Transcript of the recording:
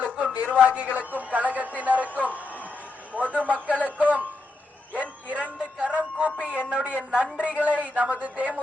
நிர்வாகிகளுக்கும் கழகத்தினருக்கும் பொதுமக்களுக்கும் என் இரண்டு கரம் கூப்பி என்னுடைய நன்றிகளை நமது.